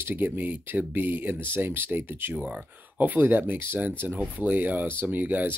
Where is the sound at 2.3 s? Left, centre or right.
Right.